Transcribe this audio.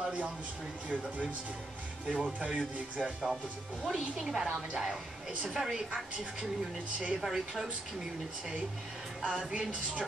On the street here that lives here, they will tell you the exact opposite. What do you think about Armadale? It's a very active community, a very close community. The infrastructure.